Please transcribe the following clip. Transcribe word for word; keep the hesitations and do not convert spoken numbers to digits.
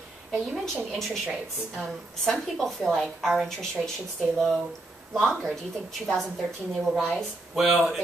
Now, you mentioned interest rates. Um, some people feel like our interest rates should stay low longer. Do you think two thousand thirteen they will rise? Well,